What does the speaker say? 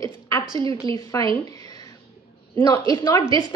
It's absolutely fine. No, if not this.